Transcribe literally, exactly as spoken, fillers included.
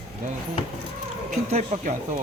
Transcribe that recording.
나는 핀 타입밖에 안 써갖고.